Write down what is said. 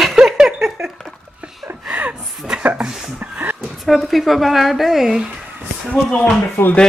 Stop. Tell the people about our day. It was a wonderful day.